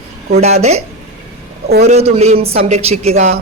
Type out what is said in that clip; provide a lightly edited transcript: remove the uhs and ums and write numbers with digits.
കൂടാതെ ഓരോ തുള്ളിയും സംരക്ഷിക്കുക.